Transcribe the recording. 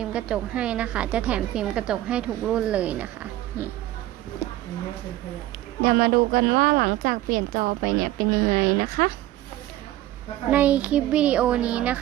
ล์มกระจกให้นะคะ จะแถมฟิล์มกระจกให้ทุกรุ่นเลยนะคะนี่ เดี๋ยวมาดูกันว่าหลังจากเปลี่ยนจอไปเนี่ยเป็นยังไงนะคะ ในคลิปวิดีโอนี้นะคะ